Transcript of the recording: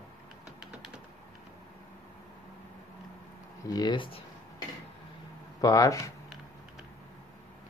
Есть. PH.